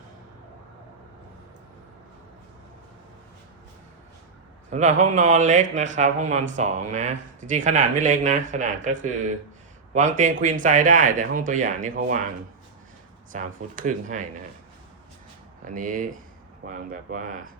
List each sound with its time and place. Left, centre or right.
4.7 s speech: right
13.3 s speech: right
15.6 s speech: right